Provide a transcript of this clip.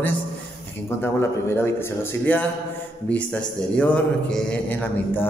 Aquí encontramos la primera habitación auxiliar, vista exterior, que en la mitad.